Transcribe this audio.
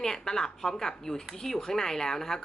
เนี่ยตลับพร้อมกับอยู่ที่อยู่ข้างในแล้วนะคะ